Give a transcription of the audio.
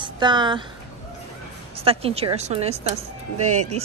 Stacking chairs son estas de